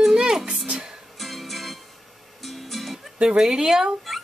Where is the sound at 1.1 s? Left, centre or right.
Centre.